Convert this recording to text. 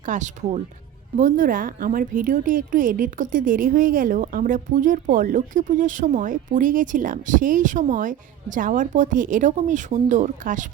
কাশফুল। বন্ধুরা, আমার ভিডিওটি একটু এডিট করতে দেরি হয়ে গেল। আমরা পুজোর পর লক্ষ্মী পুজোর সময় পুরী গেছিলাম, সেই সময় যাওয়ার পথে এরকমই সুন্দর কাশ।